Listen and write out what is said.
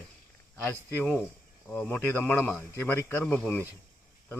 આજથી હું મોટી દમણમાં, જે મારી કર્મભૂમિ છે. તમે